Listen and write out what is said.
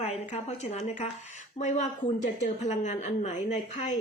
นะคะ เพราะฉะนั้นนะคะ ไม่ว่าคุณจะเจอพลังงานอันไหนในไพ่